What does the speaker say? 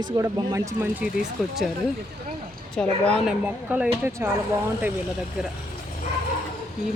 కూడా మంచి మంచి తీసుకొచ్చారు. చాలా బాగున్నాయి మొక్కలు అయితే, చాలా బాగుంటాయి వీళ్ళ దగ్గర. ఈ.